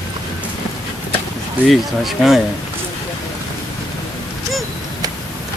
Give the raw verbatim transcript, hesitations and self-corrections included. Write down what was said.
Diz, acho que é.